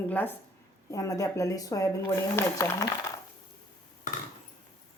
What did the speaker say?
Glass यामध्ये आपल्याला soybean वडी घालायची आहे.